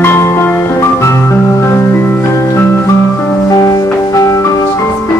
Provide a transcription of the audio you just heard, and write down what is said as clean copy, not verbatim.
(no speech)